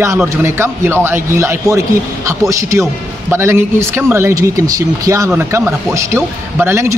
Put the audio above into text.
Halor jong ne kam ila ong ai ngi la ai por ki hapo shitio bana leng ngi skem bana leng jungi kin sim kia halor na kam hapo shitio bana leng.